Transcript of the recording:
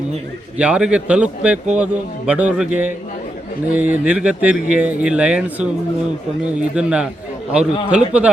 ಯಾರಿಗೆ ತಲುಪಬೇಕು ಅದು ಬಡವರಿಗೆ, ನಿರ್ಗತಿಕರಿಗೆ ಈ ಲಯನ್ಸು ಇದನ್ನು ಅವರು ತಲುಪದ.